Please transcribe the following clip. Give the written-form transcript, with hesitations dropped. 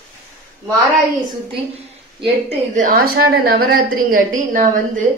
வாராகியை சுத்தி 8, இது ஆஷாட நவராத்திரிங்காட்டி நான் வந்து